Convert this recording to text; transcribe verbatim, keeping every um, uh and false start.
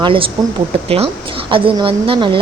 நாலு ஸ்பூன் போட்டுக்கலாம். அது வந்தால் நல்லா.